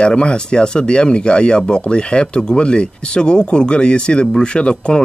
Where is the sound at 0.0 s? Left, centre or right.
Left.